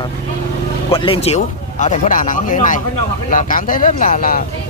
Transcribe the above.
Quận Liên Chiểu ở thành phố Đà Nẵng như thế này là cảm thấy rất là.